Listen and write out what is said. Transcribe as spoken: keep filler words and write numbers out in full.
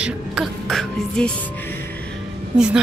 Как здесь, не знаю.